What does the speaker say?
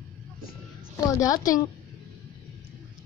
Well, that thing.